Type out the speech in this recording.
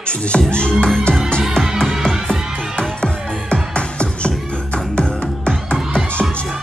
选择现实的交界，分割的画面，怎么睡得疼的世界。